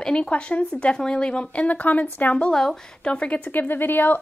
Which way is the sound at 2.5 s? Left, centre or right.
Centre.